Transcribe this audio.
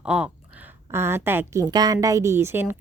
ออก แตกกิ่งก้านได้ดีเช่น